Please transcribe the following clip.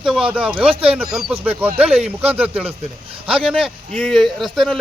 ವಾದ ವ್ಯವಸ್ಥೆಯನ್ನು ಕಲ್ಪಿಸಬೇಕು ಅಂತೇಳಿ ಈ ಮುಖಾಂತರ ತಿಳಿಸ್ತೀನಿ. ಹಾಗೆಯೇ ಈ ರಸ್ತೆಯಲ್ಲಿ.